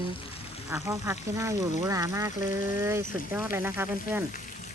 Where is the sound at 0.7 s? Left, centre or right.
Centre.